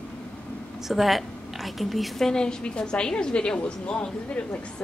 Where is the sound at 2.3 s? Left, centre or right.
Centre.